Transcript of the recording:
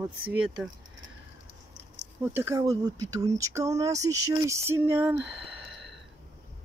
Цвета. Вот такая вот будет петунечка у нас еще из семян.